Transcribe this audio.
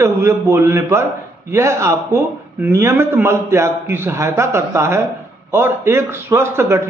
हुए बोलने पर यह आपको नियमित मल त्याग की सहायता करता है और एक स्वस्थ।